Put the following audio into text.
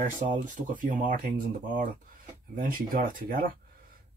Soldered, stuck a few more things on the board and eventually got it together.